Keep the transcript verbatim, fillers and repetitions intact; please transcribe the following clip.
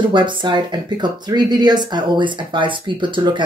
The website and pick up three videos. I always advise people to look at.